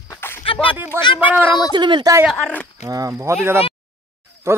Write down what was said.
बहुत ही, बहुत ही बड़ा बड़ा मछली मिलता है यार। हाँ, बहुत ही ज़्यादा। तो।